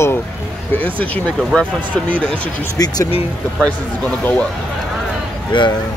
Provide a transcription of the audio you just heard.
The instant you make a reference to me, the instant you speak to me, the prices is gonna go up. Yeah.